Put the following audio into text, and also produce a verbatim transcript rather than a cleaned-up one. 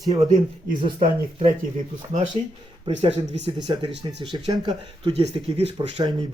Один із останніх, третій випуск наший, присвячений двісті десятій річниці Шевченка. Тут є такий вірш «Прощай, мій.